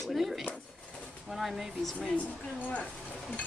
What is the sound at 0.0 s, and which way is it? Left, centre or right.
Speech, centre.